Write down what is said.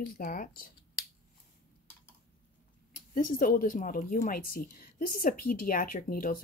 Use that. This is the oldest model you might see. This is a pediatric needle.